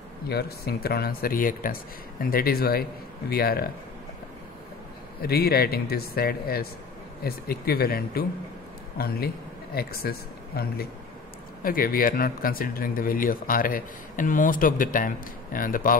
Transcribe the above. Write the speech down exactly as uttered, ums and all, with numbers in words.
Your synchronous reactance, and that is why we are uh, rewriting this Z as is equivalent to only X S only. Okay, we are not considering the value of R A, and most of the time uh, the power